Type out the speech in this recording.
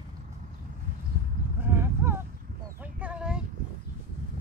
Brawo! Dawaj dalej.